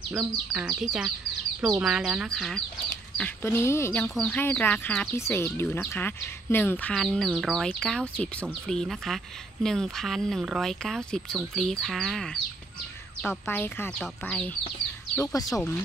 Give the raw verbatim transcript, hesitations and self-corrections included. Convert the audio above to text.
เริ่มที่จะโผล่มาแล้วนะคะ อ่ะตัวนี้ยังคงให้ราคาพิเศษอยู่นะคะ หนึ่งพันหนึ่งร้อยเก้าสิบ ส่งฟรีนะคะ หนึ่งพันหนึ่งร้อยเก้าสิบ ส่งฟรีค่ะ ต่อไปค่ะต่อไป ลูกผสม